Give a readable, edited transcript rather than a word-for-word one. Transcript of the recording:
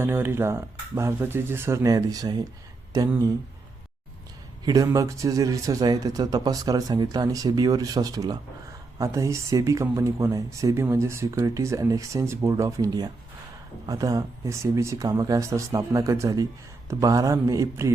जानेवारीला भारताचे जे सरन्यायाधीश आहे त्यांनी हिडनबर्गचे जे रिसर्च आहे त्याचा तपास करायला सांगितलं आणि सेबीवर विश्वास ठेवला. आता ही सेबी कंपनी कोण आहे? सेबी म्हणजे Securities and Exchange Board of India. आता या सेबीची कामं काय असतात, स्थापना कधी झाली? तर 12 एप्रिल.